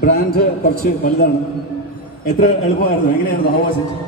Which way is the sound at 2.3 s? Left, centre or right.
Left.